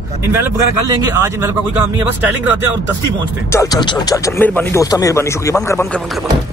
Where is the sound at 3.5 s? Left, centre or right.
Centre.